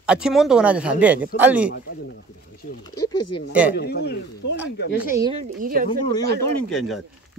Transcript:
아침 온도가 낮아서 안 돼. 이제 빨리. 입히지 뭐. 예. 요새 일이 없어. 그런 걸로 이걸 돌린 게 이제.